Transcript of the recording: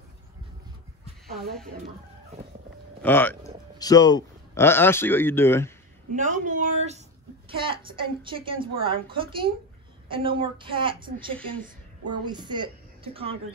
Oh, that's Emma. All right. So I see what you're doing. No more cats and chickens where I'm cooking, and no more cats and chickens where we sit to congregate.